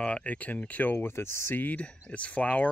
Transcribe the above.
It can kill with its seed, its flower.